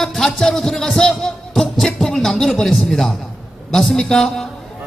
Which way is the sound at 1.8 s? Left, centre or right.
Centre.